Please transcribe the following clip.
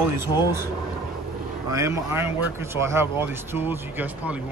All these holes. I am an iron worker, so I have all these tools. You guys probably